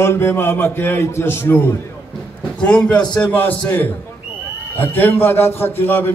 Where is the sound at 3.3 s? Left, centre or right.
Left.